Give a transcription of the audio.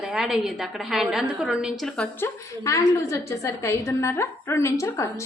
Add అయ్యేది అక్కడ hand, అందుకు 2 ఇంచులు ఖర్చు. హ్యాండ్ లూజ్ వచ్చేసరికి 5.5, 2 ఇంచులు ఖర్చు.